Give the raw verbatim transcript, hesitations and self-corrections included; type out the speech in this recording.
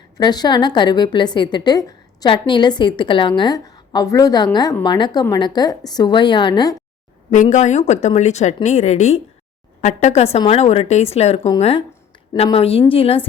ஃப்ரெஷ்ஷான கருவேப்பிலை சேர்த்துட்டு சட்னியில் சேர்த்துக்கலாங்க. அவ்வளோதாங்க, மணக்க மணக்க சுவையான வெங்காயம் கொத்தமல்லி சட்னி ரெடி. அட்டகாசமான ஒரு டேஸ்ட்டில் இருக்குங்க. நம்ம இஞ்சிலாம்.